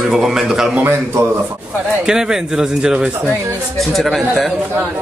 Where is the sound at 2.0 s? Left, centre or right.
Centre.